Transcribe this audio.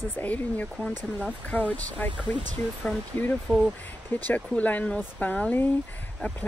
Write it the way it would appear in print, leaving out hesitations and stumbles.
This is Adriene, your quantum love coach. I greet you from beautiful Tejakula in North Bali, a